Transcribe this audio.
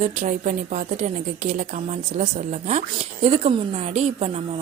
Try பண்ணி பார்த்துட்டு எனக்கு கீழே கமெண்ட்ஸில் சொல்லுங்கள். இதுக்கு முன்னாடி இப்போ நம்ம